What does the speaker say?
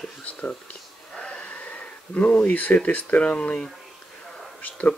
Остатки. Ну и с этой стороны, что.